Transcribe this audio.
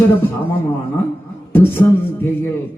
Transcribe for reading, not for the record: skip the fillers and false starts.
ഭാവമാണ് ത്രിസന്ധ്യയിൽ.